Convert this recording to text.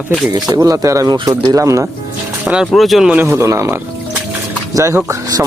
পেকে গেছে, এগুলাতে আর আমি ওষুধ দিলাম না, মানে আর প্রয়োজন মনে হলো না আমার। যাই হোক।